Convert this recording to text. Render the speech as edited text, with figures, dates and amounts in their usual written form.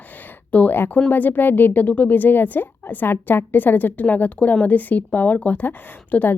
তো এখন বাজে প্রায় 1:30 2টো বেজে গেছে, 4টে 4:30 নাগাদ করে আমাদের সিট পাওয়ার কথা। তো তার